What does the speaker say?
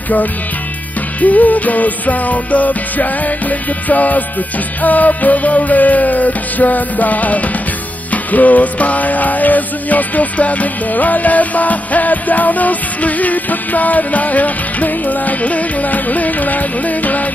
Can hear the sound of jangling guitars that just over the ridge, and I close my eyes and you're still standing there. I lay my head down to sleep at night and I hear ling lang, ling lang, ling lang, ling lang.